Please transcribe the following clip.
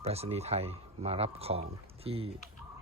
ไปรษณีย์ไทยมารับของที่